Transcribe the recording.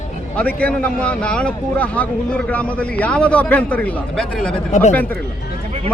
ಅದಕ್ಕೇನು ನಮ್ಮ ನಾಣಪುರ ಹಾಗೂ ಹುಲ್ಲೂರು ಗ್ರಾಮದಲ್ಲಿ ಯಾವುದೂ ಅಭ್ಯಂತರ ಇಲ್ಲ, ಅಭ್ಯಂತರ ಇಲ್ಲ.